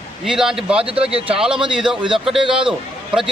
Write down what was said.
ఇలాంటి బాధితులకి చాలామంది ఇదొక్కటే కాదు, ప్రతి